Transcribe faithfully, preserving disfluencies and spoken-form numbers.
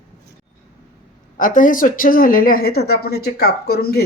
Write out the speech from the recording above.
आता हे स्वच्छ झालेले आहेत. आता आपण ह्याचे काप करून घ्यायचे.